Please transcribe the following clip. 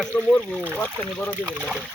তো মরবো। কতখানি বড় দিঘির মধ্যে।